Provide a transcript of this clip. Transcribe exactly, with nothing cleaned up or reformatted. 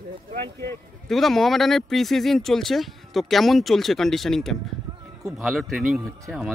দীপুদা, মোহামেডানের pre season চলছে, তো কেমন চলছে কন্ডিশনিং ক্যাম্প? খুব ভালো ট্রেনিং হচ্ছে। আমাদের।